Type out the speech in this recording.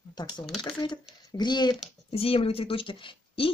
Так, солнышко светит, греет землю и цветочки. И